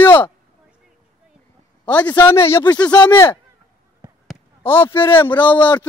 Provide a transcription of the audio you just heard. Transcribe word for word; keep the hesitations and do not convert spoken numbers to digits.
Haydi Sami, yapıştır Sami. Aferin, bravo Ertuğrul.